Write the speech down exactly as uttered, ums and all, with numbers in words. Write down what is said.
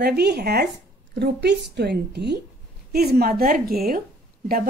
Ravi has rupees twenty. His mother gave double.